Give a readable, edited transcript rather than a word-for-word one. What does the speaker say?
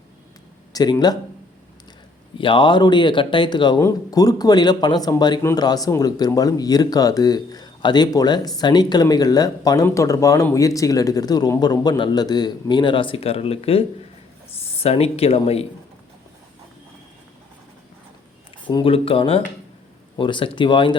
சரிங்களா? யாருடைய கட்டாயத்துக்காகவும் குறுக்கு வழியில் பணம் சம்பாதிக்கணுன்ற ஆசை உங்களுக்கு பெரும்பாலும் இருக்காது. அதே போல் சனிக்கிழமைகளில் பணம் தொடர்பான முயற்சிகள் எடுக்கிறது ரொம்ப ரொம்ப நல்லது. மீனராசிக்காரர்களுக்கு சனிக்கிழமை உங்களுக்கான ஒரு சக்தி வாய்ந்த.